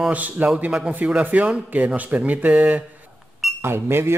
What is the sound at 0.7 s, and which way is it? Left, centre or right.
Speech, centre.